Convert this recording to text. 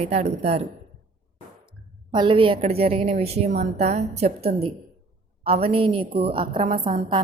అయితే అడుగుతారు. పల్లవి అక్కడ జరిగిన విషయం అంతా చెప్తుంది. అవని నీకు అక్రమ సంతానం.